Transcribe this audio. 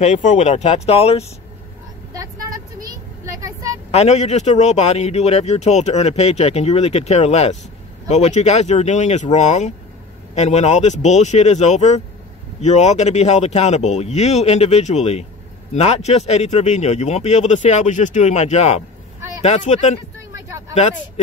Pay for with our tax dollars? That's not up to me, like I said. I know you're just a robot and you do whatever you're told to earn a paycheck and you really could care less. But what you guys are doing is wrong. And when all this bullshit is over, you're all going to be held accountable. You individually, not just Eddie Trevino. You won't be able to say I was just doing my job. That's what I'm just doing my job. That's